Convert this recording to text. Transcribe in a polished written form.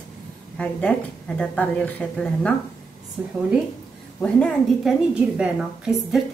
هكذاك. هذا طار لي الخيط لهنا، سمحوا لي. وهنا عندي تاني جلبانه قيس درت.